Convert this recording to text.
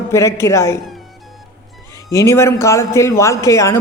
பிறக்கிறாய். இனிவரும் காலத்தில் வாழ்க்கை.